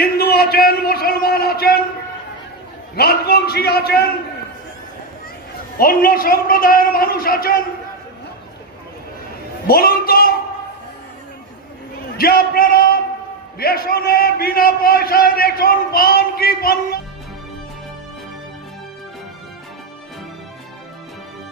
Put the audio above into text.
হিন্দু আছেন, মুসলমান আছেন, রাজবংশী আছেন, অন্য সম্প্রদায়ের মানুষ আছেন, বলুন তো যে আপনারা রেশনে বিনা পয়সায় রেশন পান কি পান না?